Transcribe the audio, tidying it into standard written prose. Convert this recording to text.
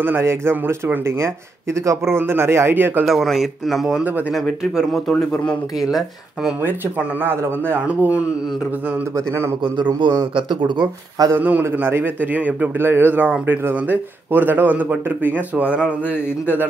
வந்து நிறைய எக்ஸாம் முடிச்சுட்டு வந்துட்டீங்க. இதுக்கப்புறம் வந்து நிறைய ஐடியாக்கள் தான் வரும். நம்ம வந்து பார்த்திங்கன்னா வெற்றி பெறுமோ தோல்வி பெறுமோ முக்கியம் இல்லை, நம்ம முயற்சி பண்ணோன்னா அதில் வந்து அனுபவம்ன்றது வந்து பார்த்திங்கன்னா நமக்கு வந்து ரொம்ப கற்றுக் கொடுக்கும். அது வந்து உங்களுக்கு நிறையவே தெரியும், எப்படி எப்படிலாம் எழுதலாம் அப்படின்றது வந்து ஒரு தடவை வந்து பட்டிருப்பீங்க. ஸோ அதனால் வந்து இந்த தடவை.